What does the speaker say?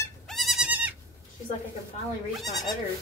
She's like, I can finally reach my udders.